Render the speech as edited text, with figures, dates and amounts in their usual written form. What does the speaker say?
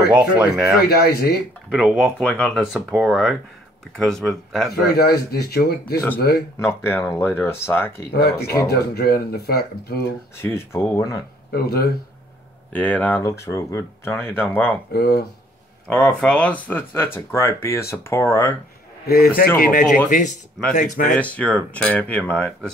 Waffling now. 3 days here. A bit of waffling on the Sapporo because we've had 3 days at this joint. This will do. Knock down a litre of sake. I hope the kid doesn't drown in the fucking pool. It's a huge pool, isn't it? It'll do. Yeah, no, it looks real good. Johnny, you've done well. All right, fellas, that's a great beer, Sapporo. Yeah, thank you, Magic Fist. Magic Thanks, mate. Fist, you're a champion, mate.